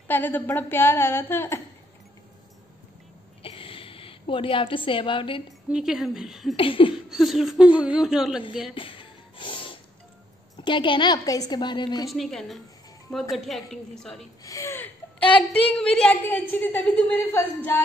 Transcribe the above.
पहले तो बड़ा प्यार आ रहा था। What do you have to say about it? ये क्या है, मेरे जुल्फों को क्यों जोर लग गया? क्या कहना है आपका इसके बारे में? कुछ नहीं कहना है, बहुत घटिया एक्टिंग थी, सॉरी। एक्टिंग, मेरी एक्टिंग अच्छी थी तभी तू मेरे फर्स्ट जा।